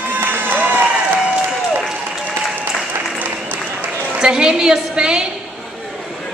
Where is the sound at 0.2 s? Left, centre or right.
Right.